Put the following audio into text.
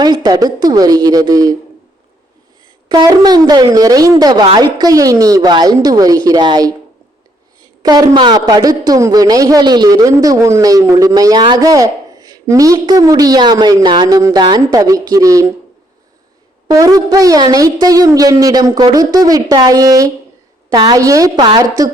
தடுத்து வருகிறது. கர்மங்கள் நிறைந்த வாழ்க்கையை நீ வாழ்ந்து வருகிறாய். கர்மா படுத்தும் வினைகளில் இருந்து உன்னை முழுமையாக நீக்க முடியாமல் நானும் தான் தவிக்கிறேன். பொறுப்பை அனைத்தையும் என்னிடம் கொடுத்து விட்டாயே தாயே, பார்த்து.